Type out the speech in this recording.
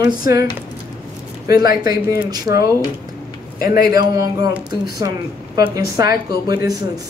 Feel like they being trolled and they don't want to go through some fucking cycle, but it's a